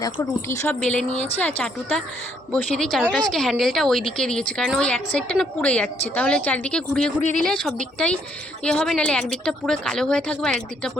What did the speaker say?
দেখো রুটি সব বেলে নিয়েছি, আর চাটুটা বসিয়ে দিই। চাটুটা আজকে হ্যান্ডেলটা ওই দিকে দিয়েছি, কারণ ওই এক সাইডটা না পুড়ে যাচ্ছে। তাহলে চারদিকে ঘুরিয়ে ঘুরিয়ে দিলে সব দিকটাই ইয়ে হবে, নাহলে একদিকটা পুরো কালো হয়ে থাকবে আর একদিকটা পুরো।